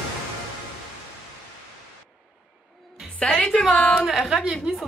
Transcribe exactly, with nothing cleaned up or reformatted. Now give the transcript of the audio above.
Salut tout le monde! Bienvenue sur